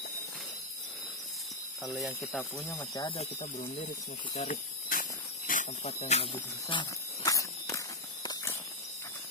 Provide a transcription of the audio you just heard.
Kalau yang kita punya masih ada, kita belum lirik, masih cari tempat yang lebih besar.